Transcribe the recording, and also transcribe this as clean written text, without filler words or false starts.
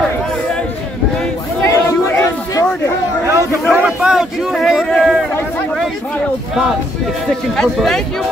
You inverted. No, the pedophile Jew hater. Child's body is sick and perverted. Thank you.